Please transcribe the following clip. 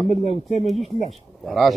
ملا والثمن جوج العشاء.